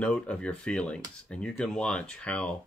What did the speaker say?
Note of your feelings, and you can watch how